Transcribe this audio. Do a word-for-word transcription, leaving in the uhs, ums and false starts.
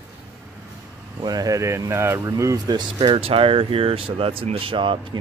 Went ahead and uh, removed this spare tire here, so that's in the shop. You